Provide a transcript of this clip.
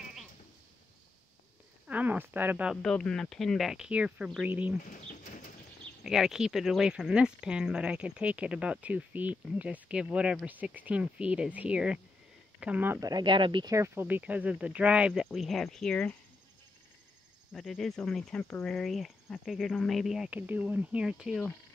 I almost thought about building a pen back here for breeding. I gotta keep it away from this pen, but I could take it about 2 feet and just give whatever 16 feet is here come up. But I gotta be careful because of the drive that we have here. But it is only temporary. I figured, well, maybe I could do one here too.